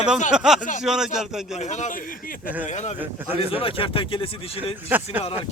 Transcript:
Adam Arizona kertenkelesi. Ayhan abi. Ayhan abi. Arizona kertenkelesi dişisini ararken.